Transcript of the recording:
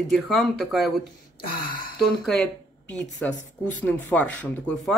Дирхам такая вот тонкая пицца с вкусным фаршем. Такой фарш.